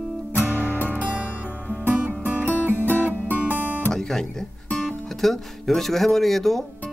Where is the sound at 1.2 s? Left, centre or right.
Left.